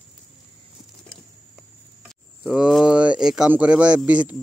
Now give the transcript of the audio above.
To ek kam koriba,